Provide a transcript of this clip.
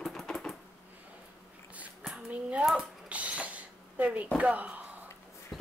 It's coming out. There we go.